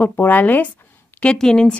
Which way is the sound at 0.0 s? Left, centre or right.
Left.